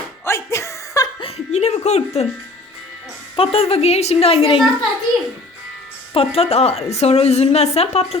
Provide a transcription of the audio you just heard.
Ay. Yine mi korktun? Patlat bakayım şimdi hangi rengi? Patlatayım. Patlat. Aa, sonra üzülmezsen patlat.